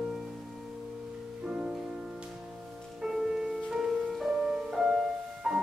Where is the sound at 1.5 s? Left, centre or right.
Centre.